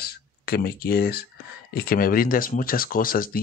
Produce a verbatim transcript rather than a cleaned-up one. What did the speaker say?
Que me quieres y que me brindas muchas cosas.